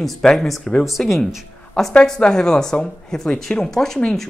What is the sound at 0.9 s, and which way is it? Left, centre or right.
Speech, centre.